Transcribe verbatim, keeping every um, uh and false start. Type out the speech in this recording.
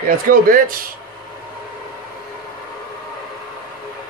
Yeah, let's go, bitch.